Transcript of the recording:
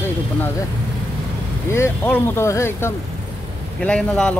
Etu bana ase. Ye old model ase, ekdam philai kena la.